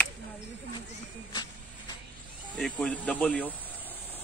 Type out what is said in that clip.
एक कोई डब्बो लियो।